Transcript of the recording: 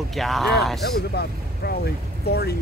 Gosh. Yeah, that was about probably 40